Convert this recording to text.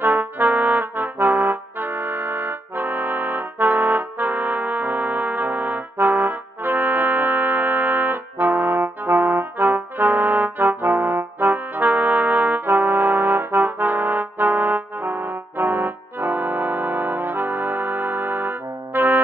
(no speech)